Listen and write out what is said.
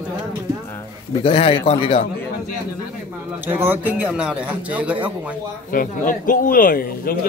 Bị gãy hai con kia kìa. Thế có kinh nghiệm nào để hạn chế gãy ốc không anh? Ốc cũ rồi, giống.